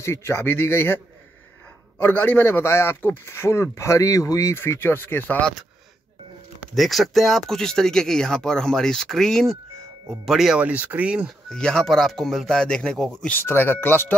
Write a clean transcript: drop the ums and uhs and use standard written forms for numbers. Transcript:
सी चाबी दी गई है। और गाड़ी मैंने बताया आपको फुल भरी हुई फीचर्स के साथ। देख सकते हैं आप कुछ इस तरीके के यहाँ पर हमारी स्क्रीन, बढ़िया वाली स्क्रीन यहाँ पर आपको मिलता है देखने को इस तरह का क्लस्टर।